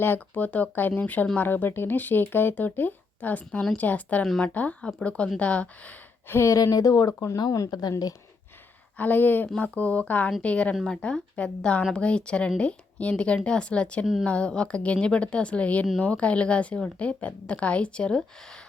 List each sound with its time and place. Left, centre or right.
0.0 s a woman's voice: left
6.3 s speech: left
6.6 s speech: left
9.0 s a woman's voice: left